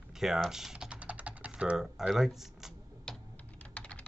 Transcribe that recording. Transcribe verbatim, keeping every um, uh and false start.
Cash for, I liked.